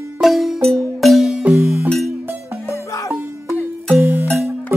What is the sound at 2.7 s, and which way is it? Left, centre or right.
Music, left.